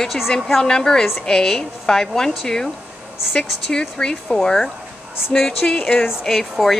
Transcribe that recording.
Smoochie's impound number is A512-6234. Smoochie is a 4-year-old.